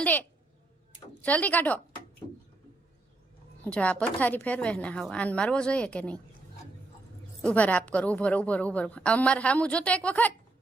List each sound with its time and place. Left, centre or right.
0.0 s a woman's voice: centre
3.6 s a woman's voice: centre
7.4 s a woman's voice: centre